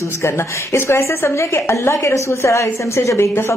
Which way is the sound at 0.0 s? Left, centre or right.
Left.